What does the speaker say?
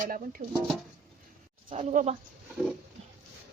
आपण ठेवू. चालू बाबा.